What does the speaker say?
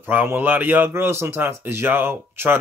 Problem with a lot of y'all girls sometimes is y'all try